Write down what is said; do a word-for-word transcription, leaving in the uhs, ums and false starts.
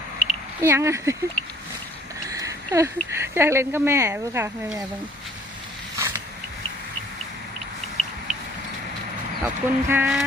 อิหยังอะ อยากเล่นกับแม่บุค่ะแม่แม่เบิ่ง ขอบคุณค่ะ